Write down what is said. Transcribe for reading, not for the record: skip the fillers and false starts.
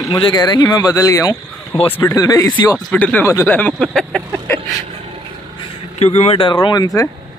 मुझे कह रहे हैं कि मैं बदल गया हूँ हॉस्पिटल में, इसी हॉस्पिटल में बदला है मुझे, क्योंकि मैं डर रहा हूँ इनसे।